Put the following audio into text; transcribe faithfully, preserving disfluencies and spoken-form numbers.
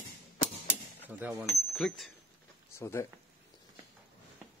So that one clicked. So that